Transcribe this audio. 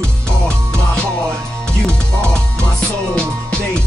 Are my heart, you are my soul. They